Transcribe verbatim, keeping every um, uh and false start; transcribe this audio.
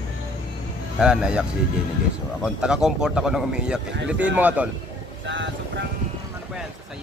Kaya naiyak si Jenny guys. So, ako, taga-comfort ako nang umiiyak eh. Kilitiin mo nga tol. Sa sobrang ano pa yan, sa saya.